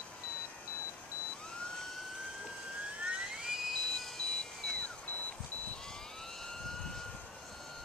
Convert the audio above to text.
(no speech)